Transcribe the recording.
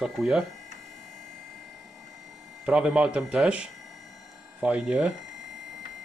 Skakuje. Prawym altem też. Fajnie.